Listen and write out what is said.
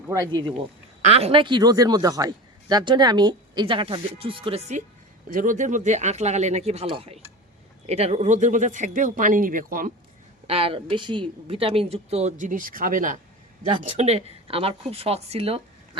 গোড়ায় দিয়ে দেবো। আখ নাকি রোদের মধ্যে হয়, যার জন্য আমি এই জায়গাটা চুজ করেছি যে রোদের মধ্যে আখ লাগালে নাকি ভালো হয়। এটা রোদের মধ্যে থাকবে, ও পানি নিবে কম, আর বেশি ভিটামিনযুক্ত জিনিস খাবে না, যার জন্যে আমার খুব শখ ছিল।